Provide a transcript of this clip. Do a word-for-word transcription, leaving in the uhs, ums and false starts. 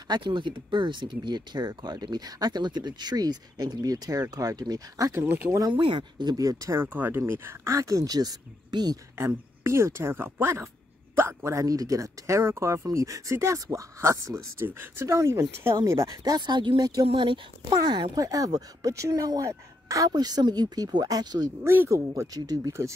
I can look at the birds and can be a tarot card to me. I can look at the trees and can be a tarot card to me. I can look at what I'm wearing and can be a tarot card to me. I can just be and be a tarot card. Why the fuck would I need to get a tarot card from you? See, that's what hustlers do. So don't even tell me about that's how you make your money. Fine, whatever. But you know what? I wish some of you people were actually legal with what you do, because